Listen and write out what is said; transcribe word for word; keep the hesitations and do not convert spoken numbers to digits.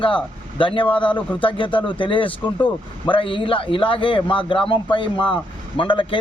ధన్యవాదాలు, కృతజ్ఞతలు తెలియజేసుకుంటూ, మరి ఇలా ఇలాగే మా గ్రామంపై, మా మండల.